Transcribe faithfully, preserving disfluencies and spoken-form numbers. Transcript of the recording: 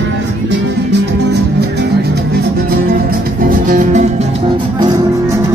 (no speech)